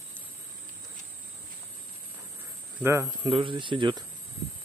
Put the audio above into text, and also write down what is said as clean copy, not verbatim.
Да, дождь здесь идет.